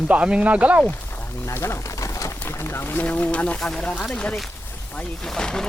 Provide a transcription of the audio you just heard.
Ang daming nagalaw. Daming nagalaw. Ihanda mo na yung ano camera natin kasi makikipagpuno.